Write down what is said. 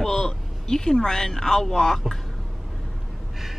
Well, you can run, I'll walk.